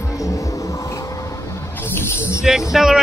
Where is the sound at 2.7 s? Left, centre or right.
Centre.